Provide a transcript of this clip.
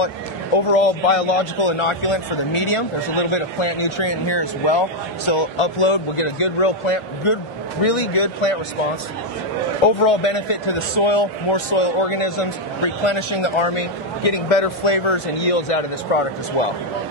Overall biological inoculant for the medium. There's a little bit of plant nutrient in here as well. So upload, we'll get a good really good plant response. Overall benefit to the soil, more soil organisms, replenishing the army, getting better flavors and yields out of this product as well.